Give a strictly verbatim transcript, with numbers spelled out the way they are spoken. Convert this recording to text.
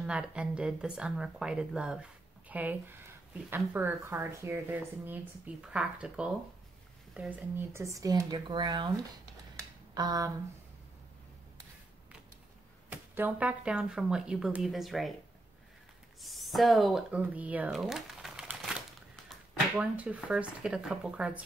That ended, this unrequited love, okay? The Emperor card here, there's a need to be practical. There's a need to stand your ground. Um, don't back down from what you believe is right. So, Leo, we're going to first get a couple cards.